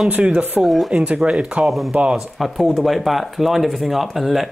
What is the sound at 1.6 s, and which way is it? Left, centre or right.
Speech, centre.